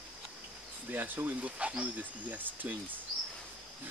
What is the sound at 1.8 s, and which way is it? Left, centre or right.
Speech, right.